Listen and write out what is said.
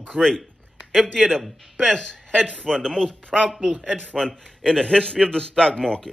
Great, if they're the best hedge fund, the most profitable hedge fund in the history of the stock market.